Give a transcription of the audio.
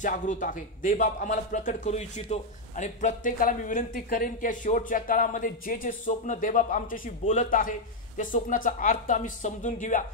जागृत आहे. देवबाप आम्हाला प्रकट करू इच्छितो आणि प्रत्येकाला मी विनंती करेन की या शेवटच्या काळामध्ये जे जे स्वप्न देवबाप आमच्याशी बोलत आहे, त्या स्वप्नाचा अर्थ आम्ही समजून घेऊया.